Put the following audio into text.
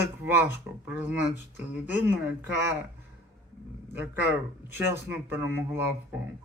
Так важко призначити людину, яка чесно перемогла в конкурсі.